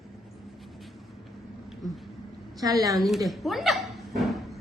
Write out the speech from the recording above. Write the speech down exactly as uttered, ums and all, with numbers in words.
చాలా తింటే. ఉండు.